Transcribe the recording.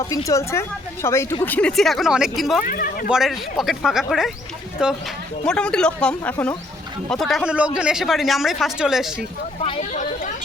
Shopping চলছে, সবাই এইটুকু কিনেছি, এখন অনেক কিনবো বরের পকেট ফাঁকা করে। তো মোটামুটি লোক কম এখনো, অতটা এখনো লোকজন এসে পারেনি, আমরাই ফার্স্ট চলে এসেছি।